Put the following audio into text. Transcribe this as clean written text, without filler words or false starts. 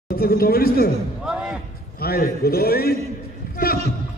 Готови ли сте? Айде, готови? Старт!